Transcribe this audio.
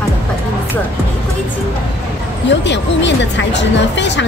它的本命色玫瑰金。有点雾面的材质呢，非常。